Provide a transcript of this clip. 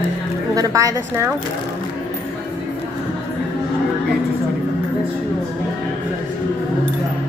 I'm gonna buy this now.